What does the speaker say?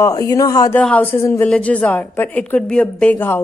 You know how the houses in villages are, but it could be a big house.